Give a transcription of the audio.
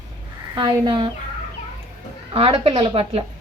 ఆయన ఆడపిల్లల పట్ల.